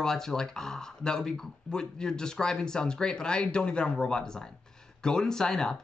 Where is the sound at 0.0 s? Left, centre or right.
Centre.